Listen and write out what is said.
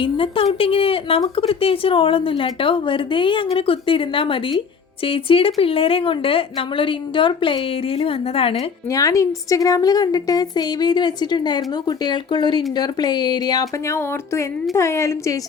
ഇന്നത്തെ ഔട്ടിങ്ങിന് നമുക്ക് പ്രത്യേകിച്ച് റോളൊന്നുമില്ല കേട്ടോ, വെറുതെ അങ്ങനെ കുത്തിയിരുന്നാൽ മതി. ചേച്ചിയുടെ പിള്ളേരെയും കൊണ്ട് നമ്മളൊരു ഇൻഡോർ പ്ലേ ഏരിയയിൽ വന്നതാണ്. ഞാൻ ഇൻസ്റ്റഗ്രാമിൽ കണ്ടിട്ട് സേവ് ചെയ്ത് വെച്ചിട്ടുണ്ടായിരുന്നു കുട്ടികൾക്കുള്ളൊരു indoor play area. അപ്പം ഞാൻ ഓർത്തു എന്തായാലും ചേച്ചി